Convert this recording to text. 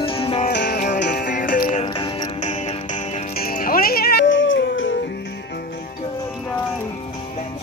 I want to hear it.